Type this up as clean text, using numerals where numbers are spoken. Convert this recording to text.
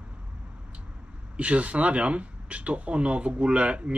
I się zastanawiam, czy to ono w ogóle nie